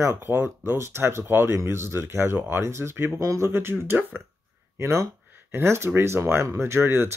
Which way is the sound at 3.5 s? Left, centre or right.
Right.